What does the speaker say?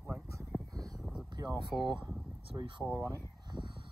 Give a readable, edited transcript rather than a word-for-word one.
Length with a PR4 34 on it.